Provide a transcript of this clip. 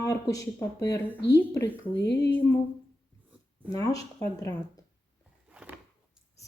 Аркуші паперу і приклеюємо наш квадрат.